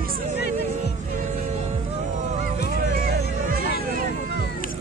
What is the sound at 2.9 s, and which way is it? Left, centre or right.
Music, right.